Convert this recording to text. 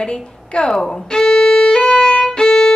Ready, go.